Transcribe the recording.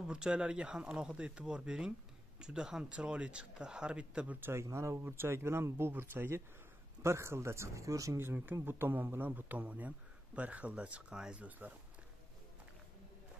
Burchaklarga ham alohida e'tibor bering. Juda ham chiroyli chiqdi. Har bitta burchagi, mana bu burchak bilan bu burchagi bir xilda chiqdi. Ko'rishingiz mumkin, bu tomon bilan bu tomoni ham bir xilda chiqqan, aziz do'stlar.